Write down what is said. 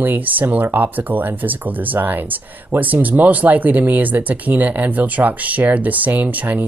Similar optical and physical designs. What seems most likely to me is that Tokina and Viltrox shared the same Chinese